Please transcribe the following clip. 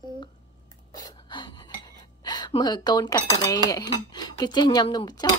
មើលកូនកាត់ការ៉េគេចេះញ៉ាំនំបញ្ចុក។